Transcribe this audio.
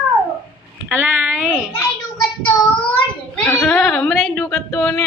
อะไร ได้ดูการ์ตูน เออไม่ได้ดูการ์ตูนเนี่ย